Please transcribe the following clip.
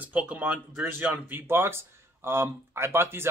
This Pokemon Virizion V box. I bought these.